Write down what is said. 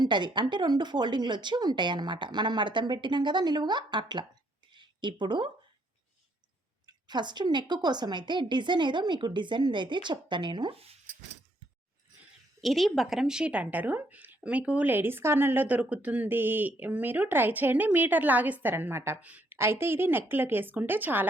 ఉంటుంది. అంటే 2 ఫోల్డింగ్లు వచ్చి ఉంటాయి అన్నమాట. మనం మడతం పెట్టినాం కదా నిలువుగా అట్లా. ఇప్పుడు ఫస్ట్ నెక్ కోసం అయితే డిజైన్ ఏదో మీకు డిజైన్ అయితే చెప్తా నేను. ఇది బకరం షీట్ అంటారు. మీకు లేడీస్ కార్నర్లో దొరుకుతుంది. మీరు ట్రై చేయండి, మీటర్ లాగిస్తారనమాట. అయితే ఇది నెక్లోకి వేసుకుంటే చాలా